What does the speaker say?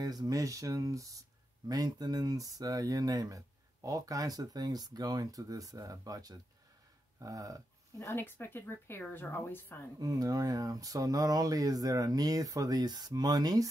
Missions, maintenance, you name it. All kinds of things go into this budget. And unexpected repairs are always fun. Oh, yeah. So not only is there a need for these monies,